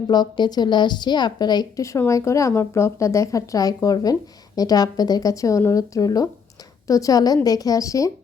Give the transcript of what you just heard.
Blog নিয়ে চলে আসছি। আপনারা একটু সময় করে আমার ব্লগটা দেখার ট্রাই করবেন, এটা আপনাদের কাছে অনুরোধ রইল। তো চলেন দেখে আসি।